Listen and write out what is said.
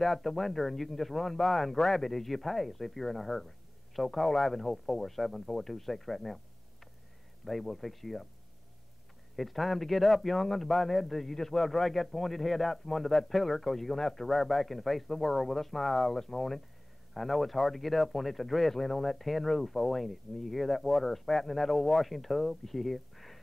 Out the window, and you can just run by and grab it as you pass if you're in a hurry. So call Ivanhoe 47426 right now. They will fix you up. It's time to get up, young'uns. By now, you just well drag that pointed head out from under that pillar, because you're going to have to rear back and face the world with a smile this morning. I know it's hard to get up when it's a drizzling on that tin roof, oh, ain't it? And you hear that water spatting in that old washing tub? Yeah.